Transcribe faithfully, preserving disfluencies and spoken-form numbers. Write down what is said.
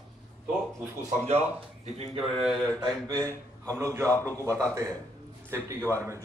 तो उसको समझाओ। टिफिन के टाइम पे हम लोग जो आप लोग को बताते हैं सेफ्टी के बारे में।